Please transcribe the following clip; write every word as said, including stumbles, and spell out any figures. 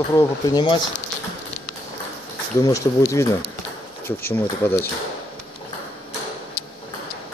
Попробую попринимать. Думаю, что будет видно, что к чему эта подача.